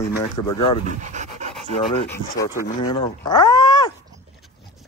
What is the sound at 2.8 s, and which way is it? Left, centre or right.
Speech, centre.